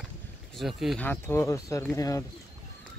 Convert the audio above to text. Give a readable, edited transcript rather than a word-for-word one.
जो कि हाथों और सर में और।